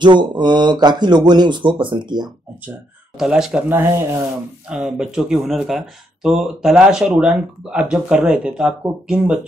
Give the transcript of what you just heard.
जो काफ़ी लोगों ने उसको पसंद किया। अच्छा, तलाश करना है बच्चों के हुनर का, तो तलाश और उड़ान आप जब कर रहे थे तो आपको किन बच्चों